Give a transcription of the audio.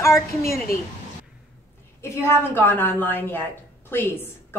Our community. If you haven't gone online yet, please go.